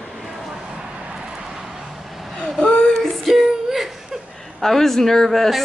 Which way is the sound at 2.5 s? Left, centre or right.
Centre.